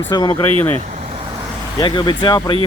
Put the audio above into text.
Силам України. Як і обіцяв, приїхав.